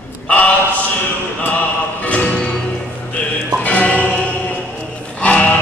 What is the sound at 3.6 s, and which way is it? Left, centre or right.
Music, left.